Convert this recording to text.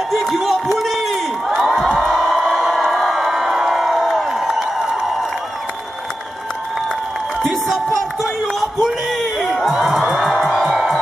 Eddig jó a buli? Tiszaparton jó a buli?